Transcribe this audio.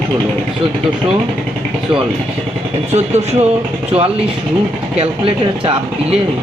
হলো 1444। 1444 রুট ক্যালকুলেটরে চাপ দিলে।